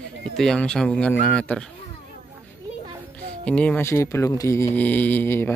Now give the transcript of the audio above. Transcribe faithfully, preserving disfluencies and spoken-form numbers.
Itu yang sambungan enam meter. Ini masih belum di.